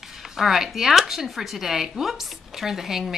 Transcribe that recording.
All right, the action for today, whoops, turned the hangman.